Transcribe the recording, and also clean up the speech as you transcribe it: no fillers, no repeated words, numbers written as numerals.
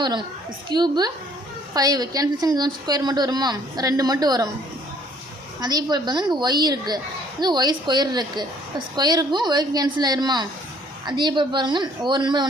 வரும்? Cube 5 cancel, square மட்டும் வருமா? ரெண்டு மட்டும் வரும். அதே போல் பாருங்க, இங்கே ஒய் இருக்குது, இங்கே ஒய் ஸ்கொயர் இருக்குது. இப்போ ஸ்கொயருக்கும் ஒய் கேன்சல் ஆயிருமா? அதே போல் பாருங்கள், ஒரு நம்பர்.